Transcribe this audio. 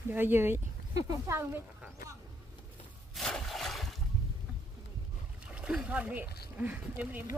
เยอะเย้ย ช่างไม่ ท่อนพี่ ริม